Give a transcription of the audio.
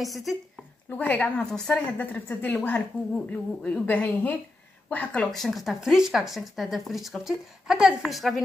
Haysatid lugahay gacmaha marsanay haddaad rabtid, haddii lugahan kugu ay u baahan yihiin. Waxaa kaloo gashan kartaa fridge-kaa gashan kartaa haddaad fridge qabtid. Haddaad fridge qabin.